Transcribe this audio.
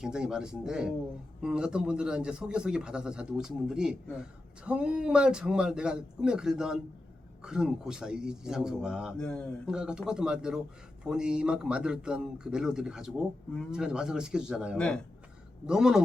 굉장히 많으신데 오. 어떤 분들은 이제 소개 받아서 저한테 오신 분들이 정말 정말 내가 꿈에 그리던 그런 곳이다, 이 장소가. 그러니까 아까 똑같은 말대로 본인이 이만큼 만들었던 그 멜로디를 가지고 제가 이제 완성을 시켜주잖아요. 너무너무.